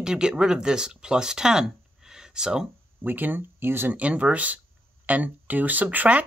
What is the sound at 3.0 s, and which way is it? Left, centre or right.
Speech, right.